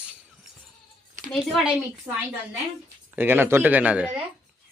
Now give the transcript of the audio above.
Medu vada mix வாங்கிட்டு வந்தேன். இதுக்கு என்ன தொட்டுக்க என்னது?